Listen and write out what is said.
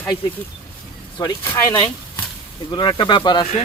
খাইছে কি, সরি খায় নাই, এগুলোর একটা ব্যাপার আছে।